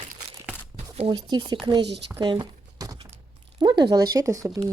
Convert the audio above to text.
Ось ці всі книжечки можна залишити собі.